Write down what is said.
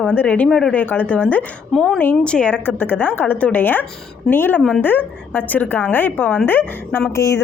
வந்து ரெடிமேடுடைய கழுத்து வந்து 3 இன்ச்சு இறக்கத்துக்கு தான் கழுத்துடைய நீளம் வந்து வச்சுருக்காங்க. இப்போ வந்து நமக்கு.